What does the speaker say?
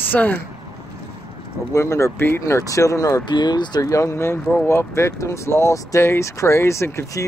Our women are beaten, our children are abused, our young men grow up victims, lost, dazed, crazed, and confused.